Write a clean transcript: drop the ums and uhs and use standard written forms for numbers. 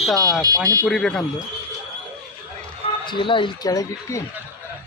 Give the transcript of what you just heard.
ಪಾನಿಪುರಿ ಬೇಕಂದು ಚೀಲ ಇಲ್ಲಿ ಕೆಳಗಿಟ್ಟು.